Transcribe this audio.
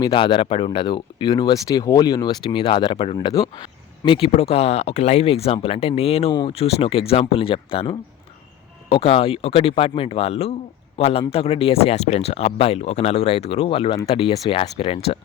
మీద ఆధారపడి ఉండదు, university whole university మీద ఆధారపడి ఉండదు. మీకు ఇప్పుడు ఒక లైవ్ ఎగ్జాంపుల్, అంటే నేను చూసిన ఒక ఎగ్జాంపుల్ని చెప్తాను. ఒక డిపార్ట్మెంట్ వాళ్ళంతా కూడా డిఎస్సి ఆస్పిరెంట్స్, అబ్బాయిలు ఒక నలుగురు ఐదుగురు, వాళ్ళు అంతా డిఎస్సి ఆస్పిరెంట్స్.